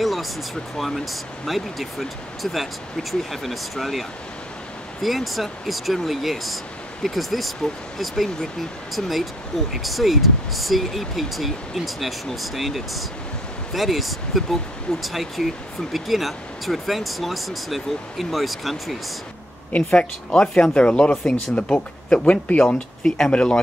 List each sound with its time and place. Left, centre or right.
0.0 s speech: centre
5.0 s speech: centre
20.0 s speech: centre
23.0 s speech: centre